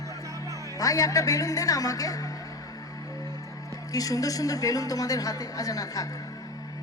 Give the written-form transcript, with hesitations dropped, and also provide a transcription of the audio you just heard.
ভাই একটা বেলুন দেন আমাকে। কি সুন্দর সুন্দর বেলুন তোমাদের হাতে। আচ্ছা না থাক।